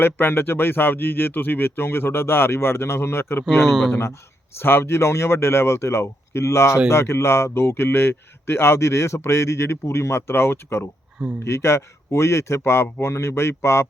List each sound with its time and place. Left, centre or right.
0.0 s speech: left
3.6 s speech: centre
4.5 s speech: left